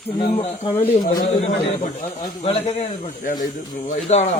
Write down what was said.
കണ്ണാടി. ഇതാണ്.